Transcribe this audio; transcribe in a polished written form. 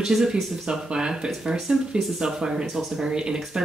Which is a piece of software, but it's a very simple piece of software and it's also very inexpensive.